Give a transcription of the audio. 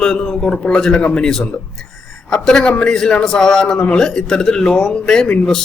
എന്ന് നമുക്ക് ഉറപ്പുള്ള ചില കമ്പനീസ് ഉണ്ട്. അത്തരം കമ്പനീസിലാണ് സാധാരണ നമ്മൾ ഇത്തരത്തിൽ ലോങ് ടേം.